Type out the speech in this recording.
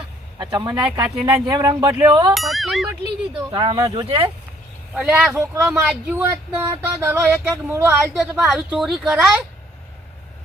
આ ચમનના કાચીના જેમ રંગ બદલ્યો હો. બટલી બદલી દીધો. તો આમાં જોજે. એટલે આ છોકરો માજ્યું હોત ને તો દલો એક એક મૂળો હાલ દે તો આવી ચોરી કરાય?